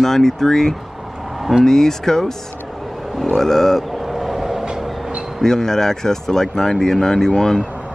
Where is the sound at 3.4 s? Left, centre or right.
Centre.